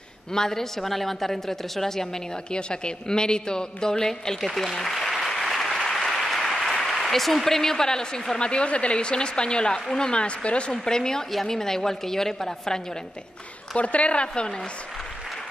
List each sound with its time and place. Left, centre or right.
0.3 s a woman's voice: centre
2.5 s a woman's voice: left
5.1 s applause: centre
6.5 s speech: centre; by 8.2 s left
8.4 s a woman's voice: left
10.7 s a woman's voice: left
13.7 s a woman's voice: left